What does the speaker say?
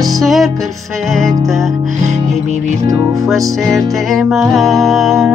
Ser perfecta y mi virtud fue hacerte mal.